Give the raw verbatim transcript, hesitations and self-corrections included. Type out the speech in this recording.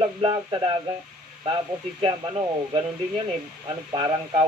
Vlog sa dagat. Tapos si Champ, ano, ganun din yan eh. Ano, parang cow.